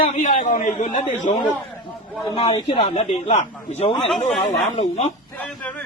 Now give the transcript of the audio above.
မိရတဲ့ကောင်တွေလက်တွေရုံးလို့အနာတွေဖြစ်တာလက်တွေလားမယုံနဲ့တို့ငါတို့ဘာမှမလုပ်ဘူးနော်။